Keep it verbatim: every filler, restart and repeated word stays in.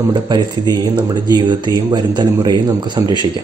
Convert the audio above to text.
നമ്മുടെ പരിസ്ഥിതിയെയും നമ്മുടെ ജീവിതത്തെയും വരും തലമുറയെയും നമുക്ക് സംരക്ഷിക്കാം.